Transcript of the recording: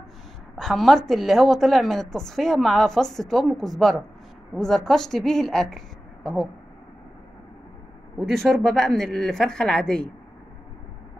حمرت اللي هو طلع من التصفية مع فص توم وكزبره، وزركشت بيه الأكل اهو. ودي شوربة بقى من الفرخه العادية.